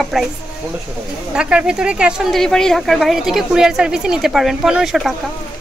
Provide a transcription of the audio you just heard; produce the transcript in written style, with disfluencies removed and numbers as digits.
Price. ঢাকার ভেতরে cash on delivery, ঢাকার বাইরে থেকে কুরিয়ার সার্ভিসে নিতে পারবেন 1500 টাকা।